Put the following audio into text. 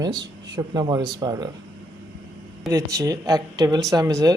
শুকনো মরিচ পাউডার। দিচ্ছি 1 টেবিল চামচের।